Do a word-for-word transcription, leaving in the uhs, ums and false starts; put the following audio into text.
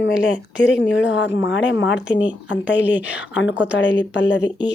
ಮೇಲೆ ತಿರುಗಿ ನಿಲ್ಲೋ ಹಾಗೆ ಮಾಡೇ ಮಾಡ್ತೀನಿ ಅಂತ ಇಲ್ಲಿ ಅನ್ಕೋತಾಳೆ ಇಲ್ಲಿ ಪಲ್ಲವಿ. ಈ.